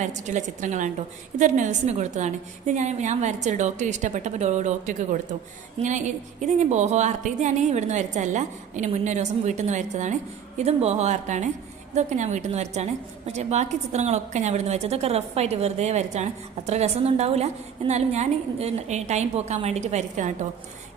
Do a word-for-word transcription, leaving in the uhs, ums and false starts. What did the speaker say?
വരച്ചിട്ടുള്ള ചിത്രങ്ങളാണ് കേട്ടോ. ഇതൊരു നേഴ്സിന് കൊടുത്തതാണ്. ഇത് ഞാൻ ഞാൻ വരച്ചൊരു ഡോക്ടർക്ക് ഇഷ്ടപ്പെട്ടപ്പോൾ ഡോക്ടർക്ക് കൊടുത്തു. ഇങ്ങനെ ഇത് ഞാൻ ബോഹോ ആർട്ട്. ഇത് ഞാൻ ഇവിടുന്ന് വരച്ചതല്ല, അതിന് മുന്നേ ഒരു ദിവസം വീട്ടിൽ നിന്ന് വരച്ചതാണ്. ഇതും ബോഹോ ആർട്ടാണ്. ഇതൊക്കെ ഞാൻ വീട്ടിൽ നിന്ന് വരച്ചാണ്. പക്ഷേ ബാക്കി ചിത്രങ്ങളൊക്കെ ഞാൻ ഇവിടുന്ന് വരച്ചത്. ഇതൊക്കെ റഫായിട്ട് വെറുതെ വരച്ചാണ്. അത്ര രസമൊന്നും ഉണ്ടാവില്ല, എന്നാലും ഞാൻ ടൈം പോക്കാൻ വേണ്ടിയിട്ട് വരയ്ക്കുന്നതാണ് കേട്ടോ.